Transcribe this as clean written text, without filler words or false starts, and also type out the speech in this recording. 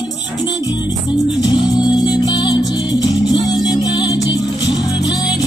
नगाड़ संग ढोल बाजे, ढोल बाजे, धाय धाय।